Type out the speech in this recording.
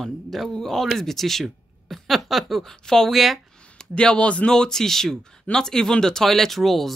There will always be tissue. For where there was no tissue, not even the toilet rolls.